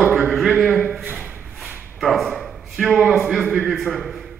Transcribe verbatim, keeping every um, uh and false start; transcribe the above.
Короткое движение, таз. Сила у нас, вес двигается.